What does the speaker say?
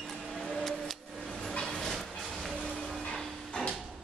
(no speech)